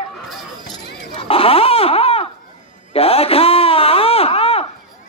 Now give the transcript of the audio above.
ఆహా! కేకా!